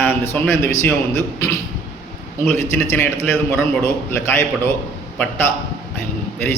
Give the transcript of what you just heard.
நான் சொன்ன இந்த விஷயம் வந்து உங்களுக்கு சின்ன சின்ன இடத்துல எதுவும் முரண்படோ இல்லை காயப்படோ பட்டா I am very.